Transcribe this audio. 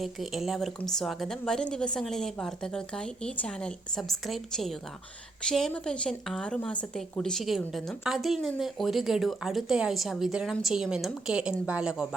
എല്ലാവർക്കും സ്വാഗതം. വരും ദിവസങ്ങളിലെ വാർത്തകൾക്കായി ഈ ചാനൽ സബ്സ്ക്രൈബ് ചെയ്യുക. ക്ഷേമ പെൻഷൻ 6 മാസത്തെ കുടിശ്ശികയുണ്ടെന്നും അതിൽ നിന്ന് ഒരു ഗഡു അടുത്തയാഴ്ച വിതരണം ചെയ്യുമെന്നും KN Balagopal.